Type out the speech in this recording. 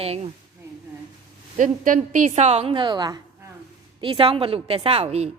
ง แม่นฮะ จนตี 2 เธอว่ะ ตี 2 บ่ลุกแต่เช้าอีก.